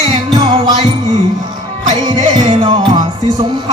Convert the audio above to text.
ย่อไว้ ไผเด้นอสิสม